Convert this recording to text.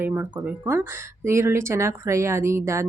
ಮಾಡ್ಕೋಬೇಕು. ಈರುಳ್ಳಿ ಚೆನ್ನಾಗಿ ಫ್ರೈ ಆದಿ ಇದಾದ.